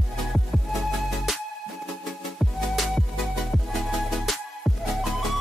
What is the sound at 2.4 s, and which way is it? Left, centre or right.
Music, centre.